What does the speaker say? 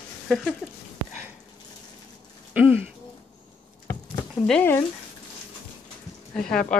And then I have our